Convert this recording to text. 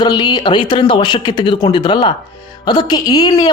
ರೈತರಿಂದ ವಶಕ್ಕೆ ತೆಗೆದುಕೊಂಡಿದ್ರಲ್ಲ, ಅದಕ್ಕೆ ಈ ನಿಯಮ.